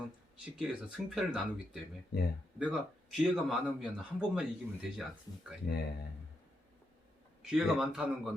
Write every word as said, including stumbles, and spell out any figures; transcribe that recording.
쉽게 해서 승패를 나누기 때문에 예. 내가 기회가 많으면 한 번만 이기면 되지 않습니까? 예. 예. 기회가 많다는 건.